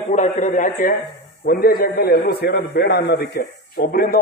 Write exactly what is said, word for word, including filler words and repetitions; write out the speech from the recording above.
ಕೂಡ ಹಾಕಿರೋದು ಯಾಕೆ? ಒಂದೇ ಜಾಗದಲ್ಲಿ ಎಲ್ಲರೂ ಸೇರೋದು ಬೇಡ ಅನ್ನೋದಕ್ಕೆ. ಒಬ್ಬರಿಂದ.